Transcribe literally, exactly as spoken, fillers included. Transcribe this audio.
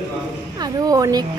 আরও অনেক।